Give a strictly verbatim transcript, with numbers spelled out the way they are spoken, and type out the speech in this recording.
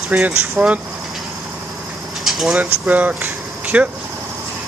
Three inch front, one inch back kit.